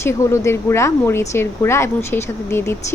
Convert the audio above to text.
হলুদের গুঁড়া, মরিচের গুঁড়া এবং সেই সাথে দিয়ে দিচ্ছি।